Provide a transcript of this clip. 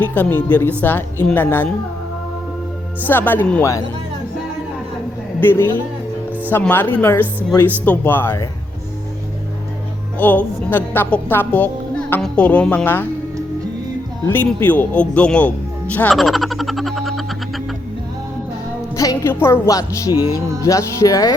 Kami diri sa Imnanan sa Balingoan, diri sa Mariners Resto Bar. Og nagtapok-tapok ang puro mga limpyo og dungog. Charot. Thank you for watching. Just share.